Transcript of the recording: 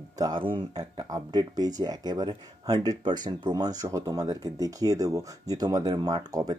দারুণ একটা আপডেট পেয়েছি, একেবারে 100% প্রমাণসহ তোমাদেরকে দেখিয়ে দেবো যে তোমাদের মাঠ কবে।